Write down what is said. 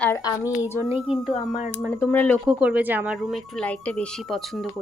আর আমি এই জন্যেই কিন্তু আমার মানে তোমরা লক্ষ্য করবে যে আমার রুমে একটু লাইটটা বেশি পছন্দ করি।